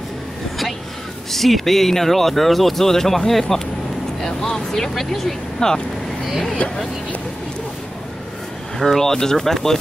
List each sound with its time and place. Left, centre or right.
1.3 s speech: centre
8.7 s speech: centre